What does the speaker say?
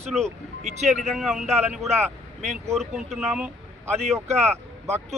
ఇచ్చే విధంగా ఉండాలని కూడా మేము కోరుకుంటున్నాము. అది ఒక భక్తులు.